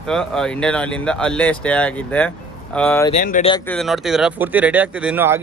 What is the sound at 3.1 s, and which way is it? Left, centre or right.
Speech, left.